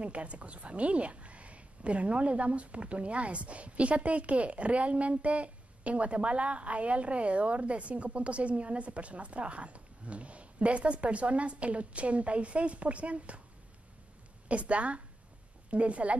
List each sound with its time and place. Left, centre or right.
0.0 s a woman's voice: right
14.5 s a woman's voice: right